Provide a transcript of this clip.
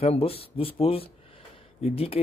فاهم؟ بص دوس pause يديك.